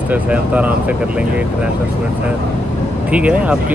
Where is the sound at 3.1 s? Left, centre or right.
Centre.